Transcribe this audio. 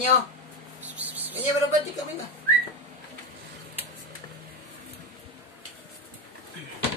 Vení, pero chica, venga.